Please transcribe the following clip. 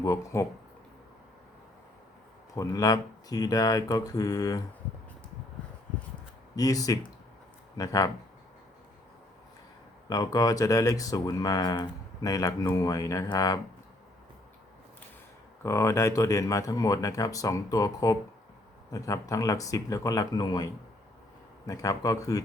บวก 6 ผลลัพธ์ที่ได้ก็คือ 20 นะครับ เราก็จะได้เลข 0 มาในหลักหน่วยนะครับ ก็ได้ตัวเด่นมาทั้งหมดนะครับ 2 ตัวครบนะครับ ทั้งหลัก 10 แล้วก็หลักหน่วยนะครับ ก็คือ